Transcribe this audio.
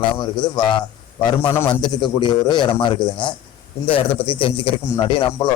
இருக்குது. வருமானம் வந்துட்டு இருக்கக்கூடிய ஒரு இடமா இருக்குதுங்க. இந்த இடத்த பற்றி தெரிஞ்சுக்கிறதுக்கு முன்னாடி நம்மளோட.